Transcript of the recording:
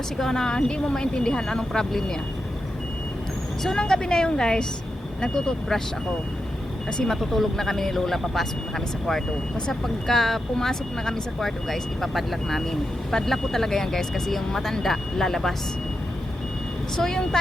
Sigaw na hindi mo maintindihan anong problem niya. So, nang gabi na yun guys, nagtutoothbrush ako. Kasi matutulog na kami ni Lola, papasok na kami sa kwarto. Kasi pagka pumasok na kami sa kwarto guys, ipapadlock namin. Padlock ko talaga yan guys kasi yung matanda lalabas. So yung